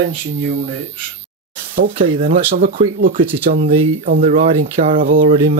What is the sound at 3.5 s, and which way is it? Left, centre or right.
Speech, centre.